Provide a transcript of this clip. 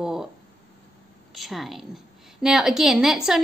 Chain. Now again, that's only